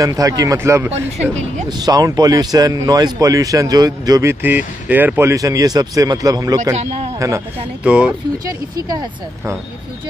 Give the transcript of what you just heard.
था कि मतलब pollution के लिए, sound pollution, noise pollution जो भी थी, एयर पॉल्यूशन, ये सब से मतलब हम लोग है ना, तो फ्यूचर इसी का है सर। हाँ। ये फ्यूचर।